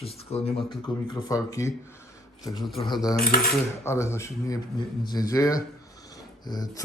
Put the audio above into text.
Wszystko, nie ma tylko mikrofalki. Także trochę dałem dupy, ale to się nic nie dzieje.